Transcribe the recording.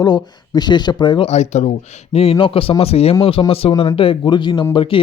విశేష ప్రయోగం అవుతారు. నేను ಇನ್ನొక సమస్య, ఏమో సమస్య ఉన్నారంటే గురూజీ నంబర్కి.